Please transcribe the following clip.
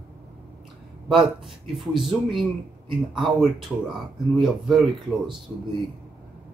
But if we zoom in in our Torah, and we are very close to the